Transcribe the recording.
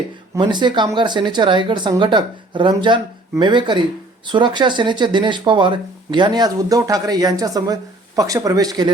मनसे कामगार सेनेचे रायगड संघटक रमजान मेवेकरी, सुरक्षा सेनेचे दिनेश पवार यांनी आज उद्धव ठाकरे यांच्यासमोर पक्षप्रवेश केले.